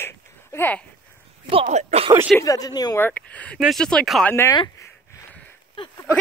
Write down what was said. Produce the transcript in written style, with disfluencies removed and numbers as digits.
Okay. Ball it. Oh shoot, that didn't even work. No, it's just like caught in there. Okay.